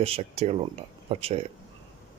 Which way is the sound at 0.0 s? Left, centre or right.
Right.